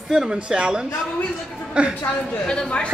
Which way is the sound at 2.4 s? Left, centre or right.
Centre.